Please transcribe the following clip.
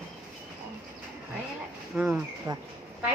ไปแล้ว ไป